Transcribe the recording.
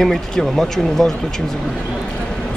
Има и такива мачове, но важното е, че не загубихме.